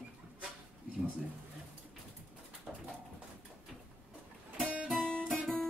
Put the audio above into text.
いきますね。